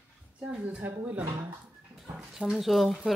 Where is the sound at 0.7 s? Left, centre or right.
Right.